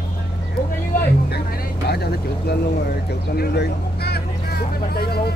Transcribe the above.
Để cho nó trượt lên luôn rồi, trượt lên luôn đi.